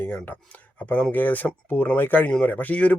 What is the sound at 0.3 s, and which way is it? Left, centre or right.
Speech, left.